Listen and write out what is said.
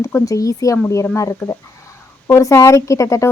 கொஞ்சம் ஈஸியாக முடியிற மாதிரி இருக்குது. ஒரு சாரீ கிட்டத்தட்ட.